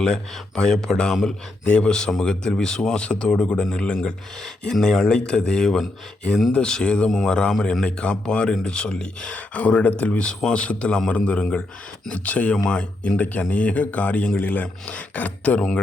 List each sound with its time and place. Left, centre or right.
0.0 s a man's voice: centre
7.1 s a man's voice: centre
7.6 s a man's voice: centre
9.5 s speech: left